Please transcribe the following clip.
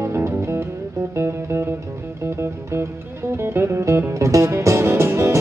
(no speech)